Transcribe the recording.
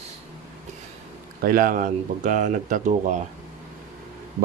Kailangan pagka nagtattoo ka,